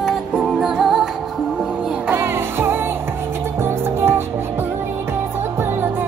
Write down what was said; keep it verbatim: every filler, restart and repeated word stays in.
너. Hey, 같은 꿈속에 우리 계속 불러대.